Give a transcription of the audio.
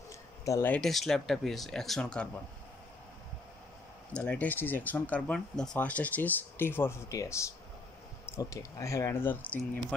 The lightest laptop is X1 Carbon. The lightest is X1 Carbon, the fastest is T450s. Okay, I have another thing.